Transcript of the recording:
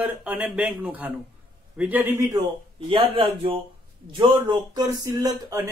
અને બેંકનું ખાનું. વિદ્યાર્થી મિત્રો, યાદ રાખજો, જો રોકડ સિલ્લક અને